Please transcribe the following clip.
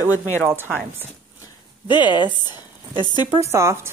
With me at all times. This is super soft.